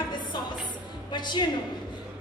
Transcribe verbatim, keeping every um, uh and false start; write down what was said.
The sauce, but you know.